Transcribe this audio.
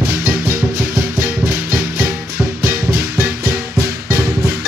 (no speech)